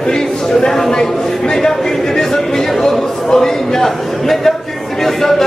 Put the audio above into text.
Хліб щоденний. Ми дякуємо Тобі за Твоє благословіння. Ми дякуємо Тобі за